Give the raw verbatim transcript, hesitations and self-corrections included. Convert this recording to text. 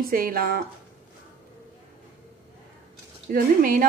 செய்யலாம். இது வந்து மெயினாக.